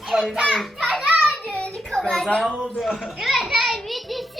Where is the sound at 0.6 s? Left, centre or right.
Centre.